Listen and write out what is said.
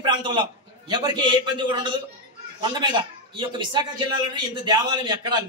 ప్రాంతంలో ఎవరికి ఏ ఇబ్బంది కూడా ఉండదు. కొండ మీద ఈ యొక్క విశాఖ జిల్లాలోనే ఇంత దేవాలయం ఎక్కడా.